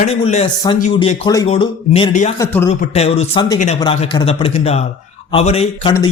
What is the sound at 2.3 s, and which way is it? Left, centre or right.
Speech, centre.